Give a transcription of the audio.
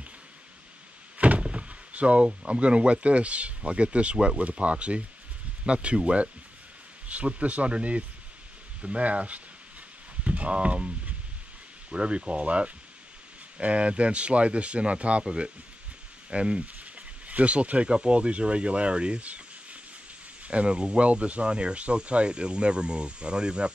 So I'm going to wet this. I'll get this wet with epoxy, not too wet. Slip this underneath the mast, whatever you call that, and then slide this in on top of it. And this will take up all these irregularities, and it'll weld this on here so tight it'll never move. I don't even have